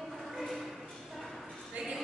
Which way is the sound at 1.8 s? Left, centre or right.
Right.